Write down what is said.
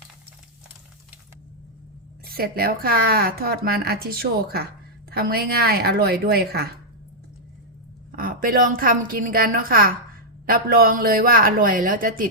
เสร็จแล้วค่ะ ทอดมันอาร์ติโชกค่ะทำง่ายๆ อร่อยด้วยค่ะ ไปลองทำกินกันเนาะค่ะ รับรองเลยว่าอร่อยแล้วจะติด